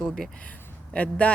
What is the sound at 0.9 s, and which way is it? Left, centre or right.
Speech, left.